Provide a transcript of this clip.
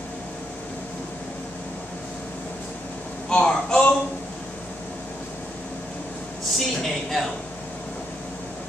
R O C A L.